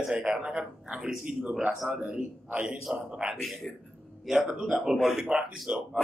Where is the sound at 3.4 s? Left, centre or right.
Centre; by 5.8 s right.